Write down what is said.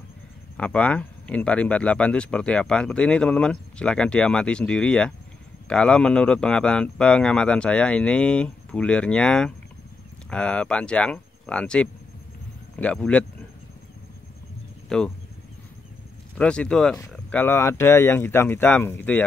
apa Inpari 48 itu seperti apa. Seperti ini teman-teman, silahkan diamati sendiri ya. Kalau menurut pengamatan saya ini bulirnya panjang, lancip, nggak bulat tuh. Terus itu kalau ada yang hitam-hitam gitu ya,